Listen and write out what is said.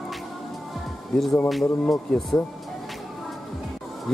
Bir zamanların Nokia'sı.